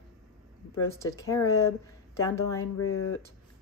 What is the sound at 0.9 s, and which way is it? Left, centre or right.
Speech, centre.